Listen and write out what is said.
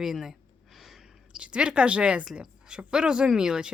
Війни. Четвірка жезлів. Щоб ви розуміли,